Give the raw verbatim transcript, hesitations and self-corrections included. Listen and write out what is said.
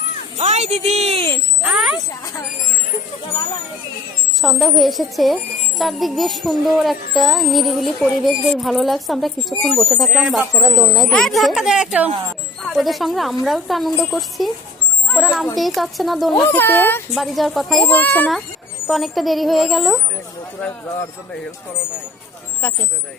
ওই দিদি। সন্ধ্যা হয়ে এসেছে, চারদিক বেশ সুন্দর একটা নিরিবিলি পরিবেশ, বেশ ভালো লাগছে। আমরা কিছুক্ষণ বসে থাকলাম, বাচ্চারা দোলনায় দুলছে, ওদের সঙ্গে আমরাও একটু আনন্দ করছি। ওরা নামতেই চাচ্ছে না দোলনা থেকে, বাড়ি যাওয়ার কথাই বলছে না। তো অনেকটা দেরি হয়ে গেল। কাকে?